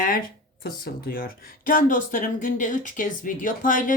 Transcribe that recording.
Fısıldıyor. Can dostlarım, günde 3 kez video paylaşıyorum.